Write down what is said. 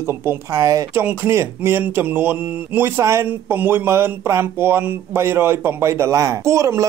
កំពង់ផែចុងគ្នាមានចំនួន165,308ដុល្លារ។ គួររំលឹក។